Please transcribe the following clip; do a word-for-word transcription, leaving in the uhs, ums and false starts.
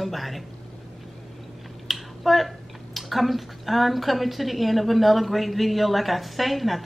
Somebody. But coming, I'm coming to the end of another great video, like I say, and I